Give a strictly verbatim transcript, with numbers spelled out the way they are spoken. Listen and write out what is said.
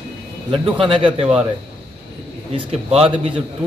लड्डू खाने का त्यौहार है, इसके बाद भी जो।